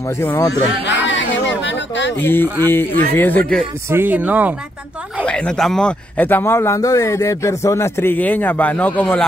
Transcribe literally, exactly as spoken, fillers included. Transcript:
Como decimos nosotros. Y, y, y fíjense que sí, no. Bueno, estamos, estamos hablando de, de personas trigueñas, va, no como la